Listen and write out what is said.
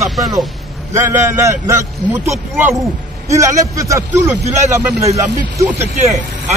Appelle les motos trois roues. Il allait faire ça tout le village là même, il a mis tout ce qui est.